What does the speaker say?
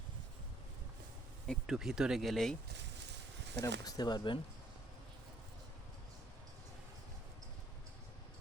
একটু ভিতরে গেলেই তারা বুঝতে পারবেন।